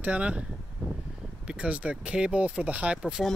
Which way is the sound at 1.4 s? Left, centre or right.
Centre.